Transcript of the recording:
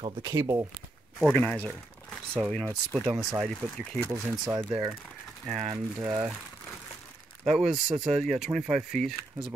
Called the cable organizer. So, you know, it's split down the side. You put your cables inside there. And that was, it's a, yeah, 25 feet. It was about